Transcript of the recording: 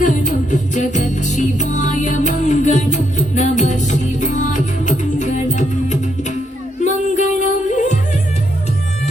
ജഗത്ശിവായ മംഗളം നമ ശിവായ മംഗളം മംഗളം.